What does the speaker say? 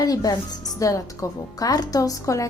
Band z dodatkową kartą z kolekcji.